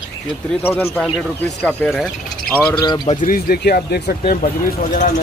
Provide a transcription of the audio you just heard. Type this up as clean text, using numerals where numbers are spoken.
ये 3500 रुपीज़ का पेयर है। और बजरीज देखिए, आप देख सकते हैं बजरीज वगैरह।